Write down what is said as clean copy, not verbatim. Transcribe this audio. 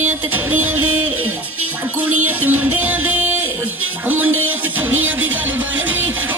تے کڑیاں دے، کڑیاں تے منڈیاں دے، منڈیاں تے کڑیاں دی گل بندی۔